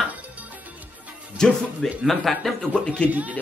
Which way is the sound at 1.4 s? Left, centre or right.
Centre.